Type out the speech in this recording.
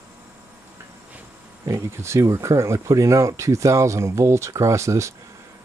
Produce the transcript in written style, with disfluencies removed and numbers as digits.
And you can see we're currently putting out 2,000 volts across this.